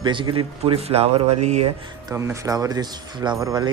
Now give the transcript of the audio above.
Basically पूरी flower वाली ही है, तो हमने फ्लावर जिस फ्लावर वाले।